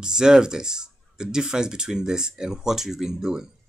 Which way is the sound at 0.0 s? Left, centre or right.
Centre.